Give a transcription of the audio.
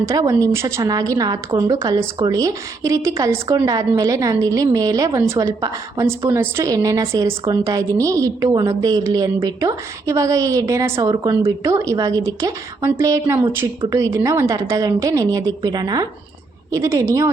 ನಂತರ ಒಂದು ನಿಮಿಷ ಚೆನ್ನಾಗಿ ನಾದ್ಕೊಂಡು ಕಲಿಸ್ಕೊಳ್ಳಿ. ಈ ರೀತಿ ಕಲಿಸ್ಕೊಂಡಾದಮೇಲೆ ನಾನಿಲ್ಲಿ ಮೇಲೆ ಒಂದು ಸ್ವಲ್ಪ ಒಂದು ಸ್ಪೂನಷ್ಟು ಎಣ್ಣೆನ ಸೇರಿಸ್ಕೊಳ್ತಾ ಇದ್ದೀನಿ, ಹಿಟ್ಟು ಒಣಗದೇ ಇರಲಿ ಅಂದ್ಬಿಟ್ಟು. ಇವಾಗ ಈ ಎಣ್ಣೆನ ಸವರ್ಕೊಂಡ್ಬಿಟ್ಟು ಇವಾಗ ಇದಕ್ಕೆ ಒಂದು ಪ್ಲೇಟ್ನ ಮುಚ್ಚಿಟ್ಬಿಟ್ಟು ಇದನ್ನು ಒಂದು ಅರ್ಧ ಗಂಟೆ ನೆನೆಯೋದಕ್ಕೆ ಬಿಡೋಣ. ಇದು ನೆನೆಯೋ.